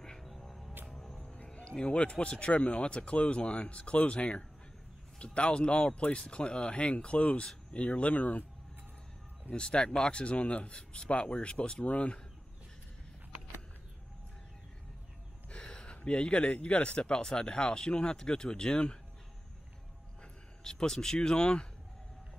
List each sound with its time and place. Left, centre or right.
0.5 s music: centre
1.3 s a sound: left
2.0 s speech: left
9.5 s speech: left
10.3 s speech: left
15.6 s a sound: left
16.1 s speech: left
20.6 s speech: centre